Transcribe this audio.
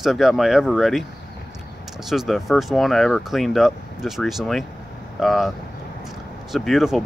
I've got my Eveready. This is the first one I ever cleaned up just recently. It's a beautiful,